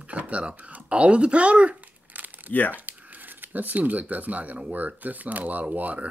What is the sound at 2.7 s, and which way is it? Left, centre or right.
Speech, right.